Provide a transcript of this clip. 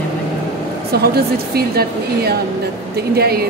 So how does it feel that the India